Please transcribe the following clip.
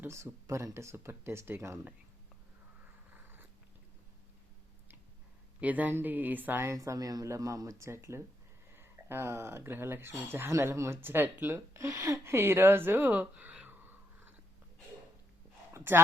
Super అంటే super టేస్టీగా ఉన్నాయి. ఇదండి ఈ సాయం సమయంలో మా ముచ్చట్లు, గృహలక్ష్మి ఛానల్ ముచ్చట్లు ఈరోజు.